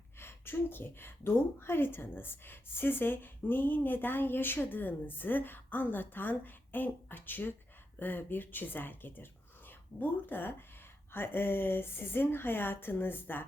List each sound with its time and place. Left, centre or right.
0.2 s a woman's voice: left